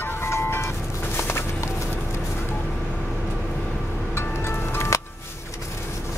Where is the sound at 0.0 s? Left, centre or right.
Left.